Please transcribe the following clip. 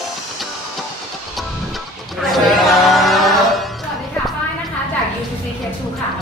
สวัสดีค่ะฝ้ายนะคะจาก UCC K2 ค่ะ.